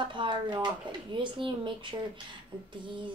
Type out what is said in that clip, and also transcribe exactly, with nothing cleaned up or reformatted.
Up however you want, but you just need to make sure these.